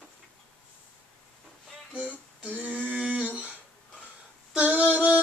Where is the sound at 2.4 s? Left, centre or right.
Right.